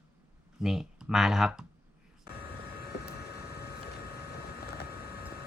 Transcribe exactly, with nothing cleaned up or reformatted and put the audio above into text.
นี่มาแล้วครับ